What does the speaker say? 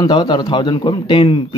Tao taro 1000 kom 10.